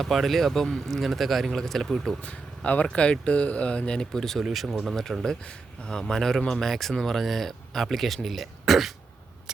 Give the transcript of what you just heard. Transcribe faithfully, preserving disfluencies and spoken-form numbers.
പാടിൽ അപ്പം ഇങ്ങനത്തെ കാര്യങ്ങളൊക്കെ ചിലപ്പോൾ കിട്ടും. അവർക്കായിട്ട് ഞാനിപ്പോൾ ഒരു സൊല്യൂഷൻ കൊണ്ടുവന്നിട്ടുണ്ട്. മനോരമ മാക്സ് എന്ന് പറഞ്ഞ ആപ്ലിക്കേഷൻ ഇല്ലേ?